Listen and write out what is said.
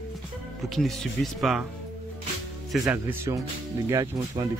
Pour qu'ils ne subissent pas ces agressions des gars qui vont souvent.